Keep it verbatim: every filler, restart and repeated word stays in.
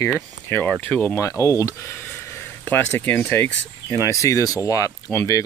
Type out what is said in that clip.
Here, here are two of my old plastic intakes, and I see this a lot on vehicles.